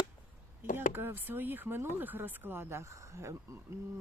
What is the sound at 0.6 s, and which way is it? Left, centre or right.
Speech, right.